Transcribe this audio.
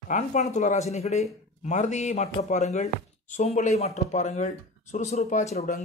அன்பான துளாராசினிகளே, மறதியை மாற்ற பாருங்கள், சோம்பலை மாற்ற பாருங்கள், சுறுசுறுப்பாக செயல்படுங்கள்.